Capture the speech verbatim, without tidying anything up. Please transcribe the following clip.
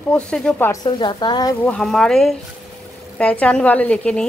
Post से जो parcel जाता है वो हमारे पहचान वाले लेके नहीं।